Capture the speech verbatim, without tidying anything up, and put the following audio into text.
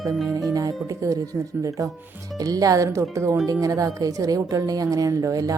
ഇനായക്കുട്ടി കയറിയിരുന്നിട്ടുണ്ട് കേട്ടോ. എല്ലാവരും തൊട്ട് തോണ്ടി ഇങ്ങനെ ഇതാക്കുക. ചെറിയ കുട്ടികളുണ്ടെങ്കിൽ അങ്ങനെയാണല്ലോ. എല്ലാ.